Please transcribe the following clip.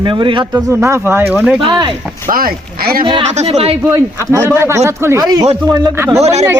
Memory কার্ডটা যদি না পাই অনেক। ভাই। ভাই, আইরা বাতাস করি। ভাই বোন, আপনারা বাতাস করি। আরে তোমার লাগবে। বোন, আরে।